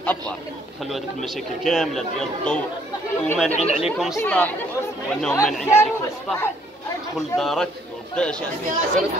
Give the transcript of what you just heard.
À part خلوا هذوك المشاكل كاملة ديال الضوء ومانعين عليكم السطح، وانهم مانعين عليك السطح. دخل دارك وغدا اجي عندي.